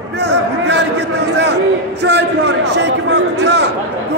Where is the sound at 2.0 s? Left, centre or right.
Right.